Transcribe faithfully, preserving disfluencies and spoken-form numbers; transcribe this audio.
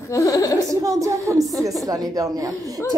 Je me suis rendue à comme six l'année dernière.